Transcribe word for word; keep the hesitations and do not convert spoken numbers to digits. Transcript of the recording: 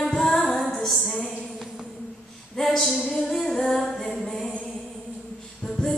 Grandpa understand that you really love that man, but put